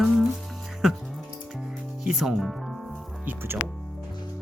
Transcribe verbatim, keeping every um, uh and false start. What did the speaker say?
희성 이쁘죠?